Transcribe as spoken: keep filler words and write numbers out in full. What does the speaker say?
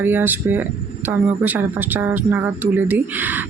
আসবে, তো আমি ওকে সাড়ে পাঁচটা নাগাদ তুলে দিই।